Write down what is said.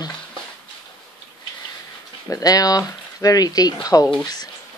But they are very deep holes.